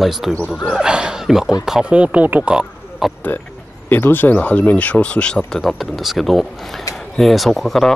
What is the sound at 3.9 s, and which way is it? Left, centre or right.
Speech, left.